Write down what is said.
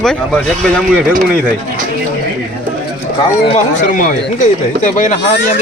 હા, બસ એક બે જાંબુ એ ભેગું નહીં થાય. ખાવુમાં શું શરમ આવે? શું કહી ભાઈ? ભાઈ હારિયા.